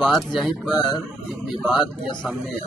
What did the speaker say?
बात यहीं पर एक विवाद यह सामने।